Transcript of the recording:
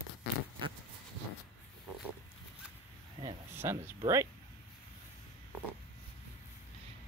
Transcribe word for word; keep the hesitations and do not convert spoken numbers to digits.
Man, the sun is bright.